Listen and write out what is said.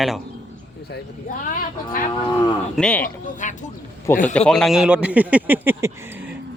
แล้ว แน่ พวกเจ้าของนางเงือรถ